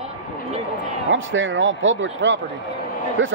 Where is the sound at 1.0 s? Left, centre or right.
Right.